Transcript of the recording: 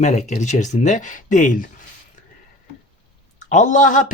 Melekler içerisinde değildi. Allah'a